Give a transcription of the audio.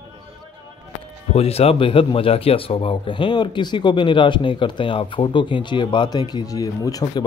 फौजी साहब बेहद मजाकिया स्वभाव के हैं और किसी को भी निराश नहीं करते हैं। आप फोटो खींचिए, बातें कीजिए, मूछों के।